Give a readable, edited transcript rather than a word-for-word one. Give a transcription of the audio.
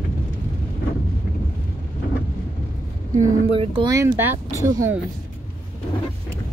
We're going back to home.